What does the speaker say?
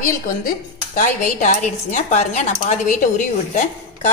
அவியலுக்கு வந்து காய் வெயிட் ஆறிடுச்சுங்க. பாருங்கள், நான் பாதி வெயிட்டை உருவி விட்டுட்டேன்.